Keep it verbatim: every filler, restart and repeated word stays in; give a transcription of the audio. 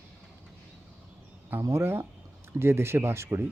আমরা যে দেশে বাস করি।